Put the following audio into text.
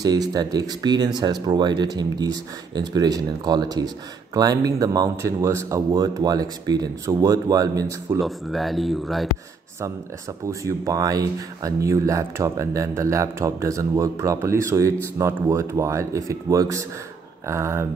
Says that the experience has provided him these inspiration and qualities. Climbing the mountain was a worthwhile experience. So worthwhile means full of value, right? Suppose you buy a new laptop and then the laptop doesn't work properly, so it's not worthwhile. If it works